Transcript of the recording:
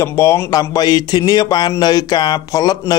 ចម្បងដើម្បីធានាបាននូវការផលិតនៅ